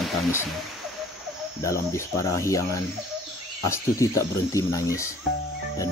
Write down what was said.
Tangisnya. Dalam bis Parahyangan, Astuti tak berhenti menangis dan